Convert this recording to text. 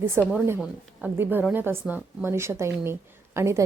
समोर नेऊन अगदी भरवण्यापासनं मनीषाताईंनी आणि.